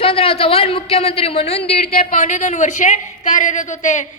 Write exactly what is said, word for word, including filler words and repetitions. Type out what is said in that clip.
यशवंतराव चव्हाण मुख्यमंत्री म्हणून दीड ते पावणे दोन वर्षे कार्यरत होते.